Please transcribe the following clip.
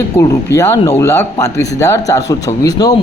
કુલ રૂપિયા 9,35,426નો.